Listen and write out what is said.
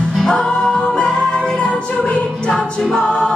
Oh, Mary, don't you weep, don't you mourn.